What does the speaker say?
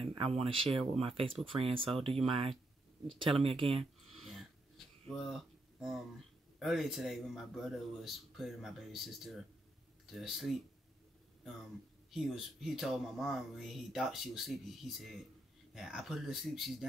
I want to share with my Facebook friends. So do you mind telling me again? Yeah. Well, earlier today when my brother was putting my baby sister to sleep, he told my mom when he thought she was sleepy, he said, "Yeah, I put her to sleep. She's down."